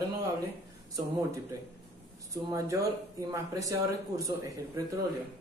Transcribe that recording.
Renovables son múltiples. Su mayor y más preciado recurso es el petróleo.